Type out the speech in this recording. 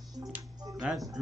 That